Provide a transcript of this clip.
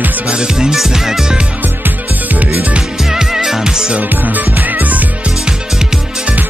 By the things that I do. Baby, I'm so complex.